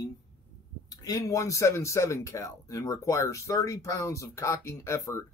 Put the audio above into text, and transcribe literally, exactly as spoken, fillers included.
In one seventy-seven cal and requires thirty pounds of cocking effort.